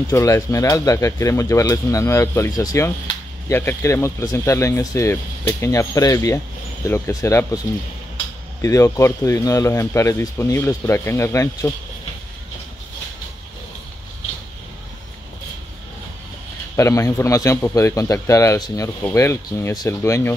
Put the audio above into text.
La Esmeralda. Acá queremos llevarles una nueva actualización y acá queremos presentarles en esta pequeña previa de lo que será pues un video corto de uno de los ejemplares disponibles por acá en el rancho. Para más información pues puede contactar al señor Jovel, quien es el dueño.